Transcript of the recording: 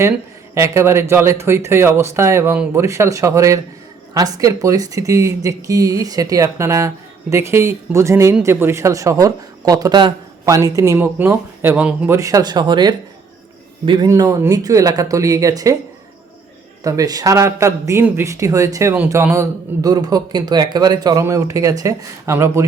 একেবারে জলে থই থই অবস্থা এবং বরিশাল শহরের আজকের পরিস্থিতি যে কি সেটি আপনারা দেখেই বুঝে নিন যে বরিশাল শহর কতটা পানিতে নিমগ্ন এবং বরিশাল শহরের বিভিন্ন নিচু এলাকা তলিয়ে গেছে। তবে সারাটা দিন বৃষ্টি হয়েছে এবং জনদুর্ভোগ কিন্তু একেবারে চরমে উঠে গেছে। আমরা।